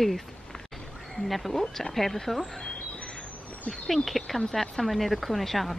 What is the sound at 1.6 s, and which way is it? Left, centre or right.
Speech, centre.